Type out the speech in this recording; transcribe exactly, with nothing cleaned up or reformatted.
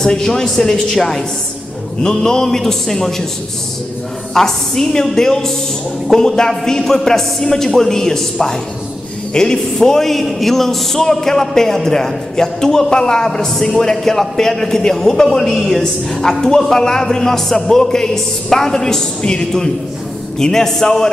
Regiões celestiais, no nome do Senhor Jesus. Assim, meu Deus, como Davi foi para cima de Golias, Pai, ele foi e lançou aquela pedra, e a tua palavra, Senhor, é aquela pedra que derruba Golias. A tua palavra em nossa boca é a espada do Espírito. E nessa hora,